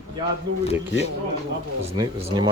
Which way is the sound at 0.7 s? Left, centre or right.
Left.